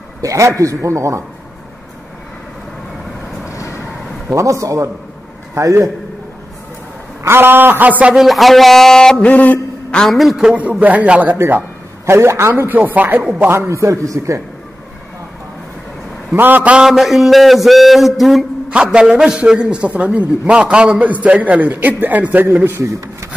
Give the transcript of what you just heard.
Icraabkiis muxuu noqonaa? Lama socdo. Haye, calaa xasabi alcawaamili, caamilka wuxuu u baahan yaha laga dhigaa. Haye, caamilkii oo faacil u baahan misaalkiisi keen. Maa qaama ilaa zaydun. Hadda lama sheegin mustatnaa minhugii. Maa qaama ma istaagin aa la yidhi, cidda aan istaagin lama sheegin.